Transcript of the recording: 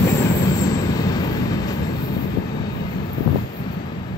(no speech)